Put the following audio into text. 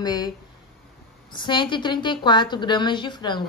Comer 134 gramas de frango.